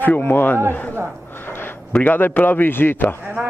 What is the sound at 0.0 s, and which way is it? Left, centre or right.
Speech, left.